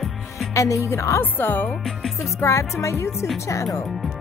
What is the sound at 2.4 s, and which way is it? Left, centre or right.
Speech, left.